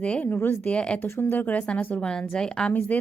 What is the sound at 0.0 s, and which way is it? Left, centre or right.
Speech, left.